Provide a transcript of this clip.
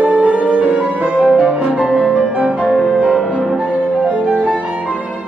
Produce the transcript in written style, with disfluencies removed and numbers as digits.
(no speech)